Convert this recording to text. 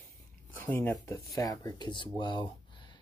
Clean up the fabric as well.